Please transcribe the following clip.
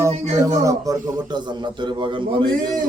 আপনি আমার আব্বার কবরটা জান্নাতের বাগান বানাই দিন।